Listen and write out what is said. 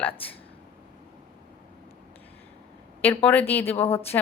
এরপরে দিয়ে দিব হচ্ছে।